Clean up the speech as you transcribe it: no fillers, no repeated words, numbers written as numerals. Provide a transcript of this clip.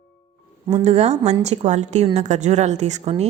ముందుగా మంచి క్వాలిటీ ఉన్న ఖర్జూరాలు తీసుకొని